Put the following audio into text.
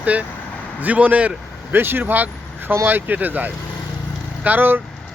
জীবনের বেশিরভাগ সময় কেটে যায়। কারোর।